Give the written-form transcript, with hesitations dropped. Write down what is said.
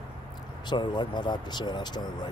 So like my doctor said, I started writing.